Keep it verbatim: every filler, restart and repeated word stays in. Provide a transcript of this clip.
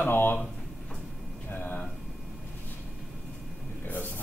Av eh, vi ska göra så här.